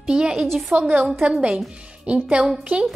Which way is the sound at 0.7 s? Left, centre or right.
Right.